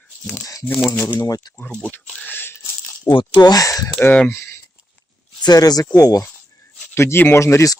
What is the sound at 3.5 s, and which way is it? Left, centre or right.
Speech, left.